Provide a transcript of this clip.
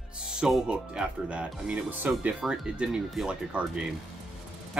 So hooked after that. I mean, it was so different, it didn't even feel like a card game.